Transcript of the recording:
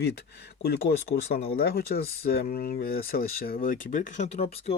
Від Куліковського Руслана Олеговича з селища Великий Більківщина Тернопільської.